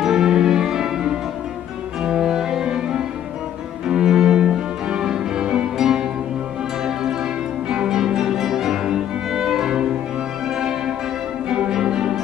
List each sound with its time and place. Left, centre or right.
0.0 s music: centre
2.0 s cello: centre
3.8 s music: centre
7.7 s music: centre
11.4 s music: right